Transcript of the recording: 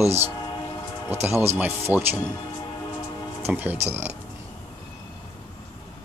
What the hell is my fortune compared to that?